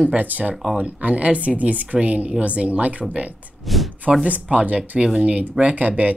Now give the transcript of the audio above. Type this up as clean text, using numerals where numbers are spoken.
Temperature on an LCD screen using microbit. For this project, we will need Breakabit